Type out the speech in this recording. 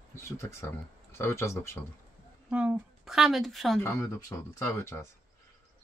Jeszcze tak samo. Cały czas do przodu. No, pchamy do przodu. Pchamy do przodu, cały czas.